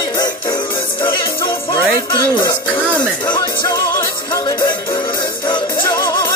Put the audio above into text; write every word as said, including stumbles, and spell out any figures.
Breakthrough is coming. Breakthrough is coming. But joy is coming. Joy.